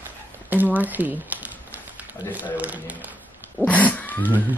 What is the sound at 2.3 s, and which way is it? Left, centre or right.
Speech, centre.